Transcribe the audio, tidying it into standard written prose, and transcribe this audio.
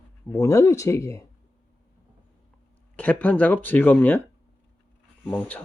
뭐냐 도대체 이게. 개판 작업 즐겁냐? 멍청.